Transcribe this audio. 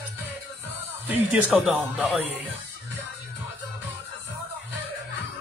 Discodome.ie.